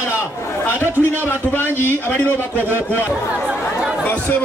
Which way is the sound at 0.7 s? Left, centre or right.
Left.